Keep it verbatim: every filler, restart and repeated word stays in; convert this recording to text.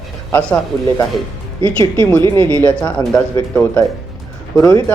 असा उल्लेख आहे. ही चिठ्ठी मुलीने लिहिल्याचा अंदाज व्यक्त होत आहे. रोहित.